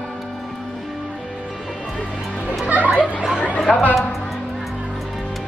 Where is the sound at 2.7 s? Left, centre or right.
Right.